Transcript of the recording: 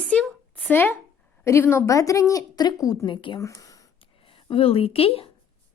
Це рівнобедрені трикутники. Великий.